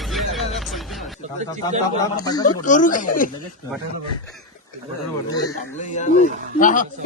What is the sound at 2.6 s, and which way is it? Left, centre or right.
Speech, left.